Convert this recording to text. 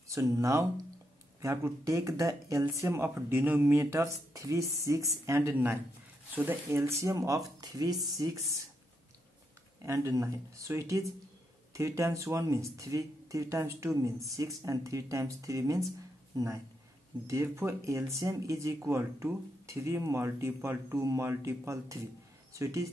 So now we have to take the LCM of denominators 3, 6 and 9. So the LCM of 3, 6 and 9. So it is 3 times 1 means 3, 3 times 2 means 6, and 3 times 3 means 9. Therefore LCM is equal to 3 multiple 2 multiple 3. So it is